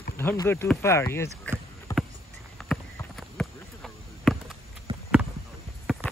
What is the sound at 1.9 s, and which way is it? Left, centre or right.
Rowboat, centre.